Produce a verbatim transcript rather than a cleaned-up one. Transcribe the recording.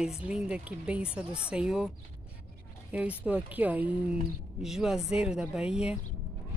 Mais linda, que bênção do Senhor. Eu estou aqui, ó, em Juazeiro da Bahia.